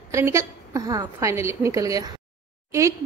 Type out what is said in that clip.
अरे निकल, हाँ फाइनली निकल गया। एक।